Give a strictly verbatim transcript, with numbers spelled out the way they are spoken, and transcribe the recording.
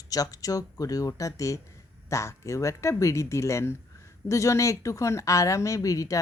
চকচক করে ওঠাতে তাকেও একটা বিড়ি দিলেন। দুজনে একটুক্ষণ আরামে বিড়িটা।